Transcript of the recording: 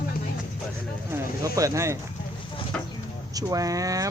เดี๋ยวเขาเปิดให้ ชวบ